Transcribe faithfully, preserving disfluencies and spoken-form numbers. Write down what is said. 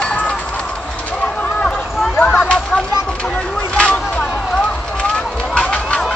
On va l'attraper pour que le loup il mange pas, d'accord?